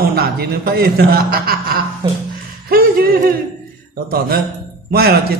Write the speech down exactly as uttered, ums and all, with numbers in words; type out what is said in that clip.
Nà chỉ nó phải nó tỏ nó mai là chỉ.